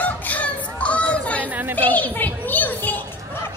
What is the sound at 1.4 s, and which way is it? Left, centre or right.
Speech, right.